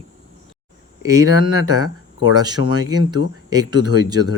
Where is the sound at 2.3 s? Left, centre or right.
Centre.